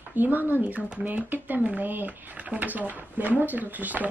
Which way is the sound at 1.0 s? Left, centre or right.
Right.